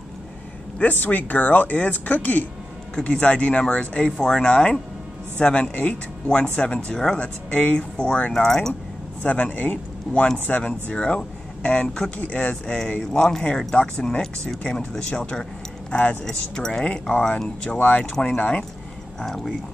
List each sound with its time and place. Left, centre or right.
0.7 s speech: left
3.0 s speech: left
8.3 s speech: centre
9.2 s a man's voice: left
10.6 s speech: centre
13.1 s speech: centre
15.0 s speech: centre
15.9 s speech: left
16.3 s speech: centre
17.7 s speech: left
19.2 s speech: centre